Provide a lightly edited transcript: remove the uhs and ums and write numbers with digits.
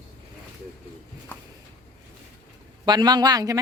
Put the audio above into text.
วันว่างๆใช่ไหม